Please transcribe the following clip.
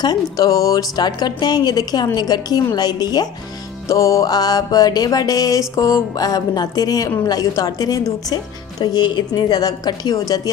तो स्टार्ट करते हैं। ये देखिए हमने घर की मलाई ली है, तो आप day by day इसको बनाते रहें, मलाई उतारते रहें दूध से, तो ये इतनी ज़्यादा इकट्ठी हो जाती है।